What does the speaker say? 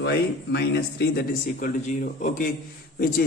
Y minus 3, that is equal to 0. Okay, which is